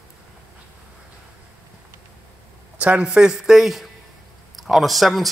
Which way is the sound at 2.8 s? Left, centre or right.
Right.